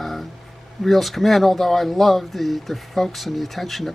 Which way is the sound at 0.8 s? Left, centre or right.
Centre.